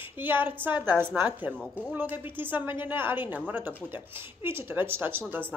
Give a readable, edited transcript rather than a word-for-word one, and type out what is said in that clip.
Jarca, da znate, mogu uloge biti zamenjene, ali ne mora da bude. Vi ćete već tačno da znate.